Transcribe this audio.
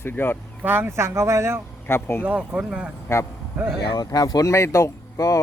สุดยอด ฟางสั่งเขาไว้แล้ว ครับผม รอขนมา ครับ เดี๋ยวถ้าฝนไม่ตกก็